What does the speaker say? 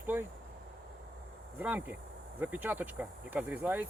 Той. З рамки запечаточка, яка зрізається.